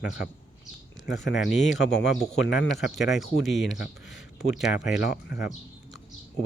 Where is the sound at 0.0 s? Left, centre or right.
Left.